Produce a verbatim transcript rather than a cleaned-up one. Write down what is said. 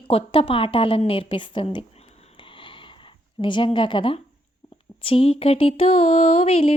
కొత్త పాఠాలను నేర్పిస్తుంది. నిజంగా కదా, చీకటితో వెలు.